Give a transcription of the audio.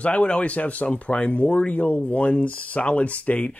I would always have some primordial one solid state.